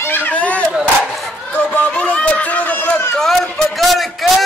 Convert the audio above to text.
में तो बाबू लोग बच्चे लोग अपना कान पकड़ के।